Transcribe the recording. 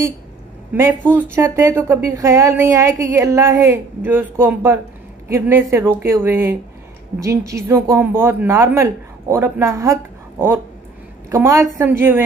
महफूज छत है तो कभी ख्याल नहीं आया कि ये अल्लाह है जो उसको हम पर गिरने से रोके हुए है। जिन चीज़ों को हम बहुत नॉर्मल और अपना हक और कमाल समझे हुए।